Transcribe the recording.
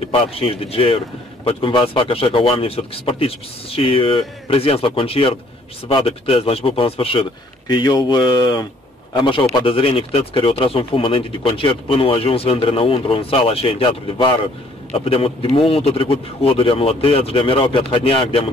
4-5 DJ-uri, poate cumva să fac așa ca oamenii să participă și prezenți la concert și să vadă pe tăți la început până la sfârșit. Că eu am așa o podozrenie că tăți care au tras un fum înainte de concert până au ajuns să intre înăuntru în sală, așa, în teatru de vară, apoi de mult au trecut pe hoduri, am la tăți, de-am erau pe отходняк, de-am.